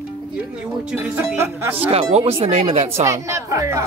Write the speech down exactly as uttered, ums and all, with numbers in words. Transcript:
You, you were too busy being Scott, what was the name of that song?